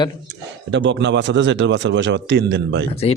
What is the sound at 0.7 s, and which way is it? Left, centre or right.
A man's voice, right.